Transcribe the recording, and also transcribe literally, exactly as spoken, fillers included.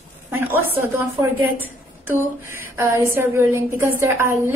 And also don't forget to uh, reserve your link because there are